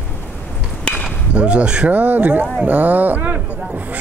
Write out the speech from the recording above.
There's a shot.